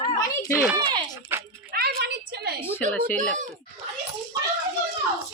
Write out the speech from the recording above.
ঠিক। সেই লাগতেছে।